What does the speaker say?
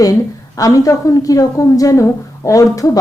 আমি তখন কিরকম যেন অর্ধ।